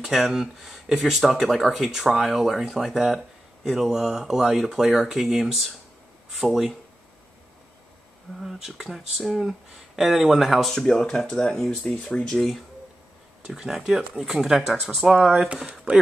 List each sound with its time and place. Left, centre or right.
0.0 s speech: centre
8.5 s speech: centre
10.7 s speech: centre
12.4 s speech: centre
13.6 s speech: centre
14.7 s speech: centre
15.3 s speech: centre